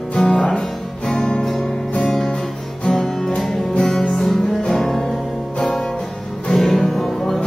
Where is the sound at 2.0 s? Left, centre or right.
Centre.